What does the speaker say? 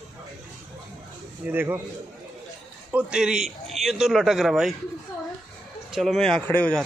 ये देखो, ओ तेरी, ये तो लटक रहा भाई। चलो मैं यहाँ खड़े हो जाता।